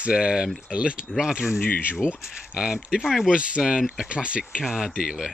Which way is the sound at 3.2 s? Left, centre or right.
Centre.